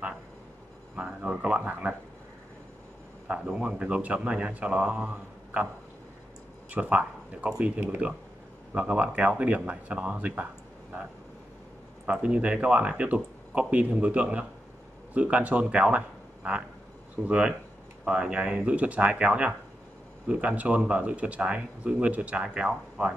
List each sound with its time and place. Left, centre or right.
0.9 s speech: centre
3.3 s speech: centre
6.7 s speech: right
12.1 s speech: centre